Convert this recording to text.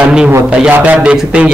नहीं होता। यहाँ पे आप देख सकते हैं।